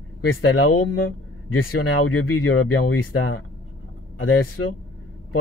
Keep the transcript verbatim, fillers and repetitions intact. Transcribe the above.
Questa è la home, gestione audio e video l'abbiamo vista adesso.